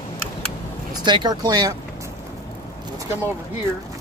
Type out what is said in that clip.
Let's take our clamp. Let's come over here.